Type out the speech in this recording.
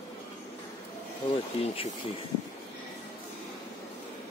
Полотенчики.